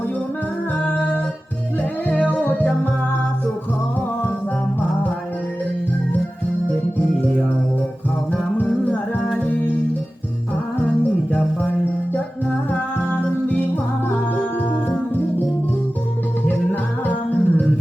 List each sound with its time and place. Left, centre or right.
1.8 s music: left
8.3 s music: left
13.5 s music: left
16.5 s music: left